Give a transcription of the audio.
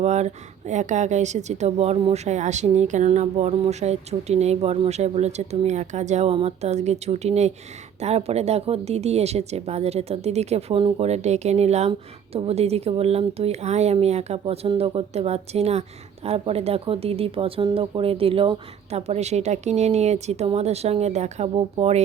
আবার একা একা এসেছি তো বরমশাই আসেনি, কেননা বরমশাইয়ের ছুটি নেই। বরমশাই বলেছে তুমি একা যাও, আমার তো আজকে ছুটি নেই। তারপরে দেখো দিদি এসেছে বাজারে, তো দিদিকে ফোন করে ডেকে নিলাম। তবু দিদিকে বললাম তুই আয়, আমি একা পছন্দ করতে পারছি না। তারপরে দেখো দিদি পছন্দ করে দিল, তারপরে সেটা কিনে নিয়েছি, তোমাদের সঙ্গে দেখাবো পরে।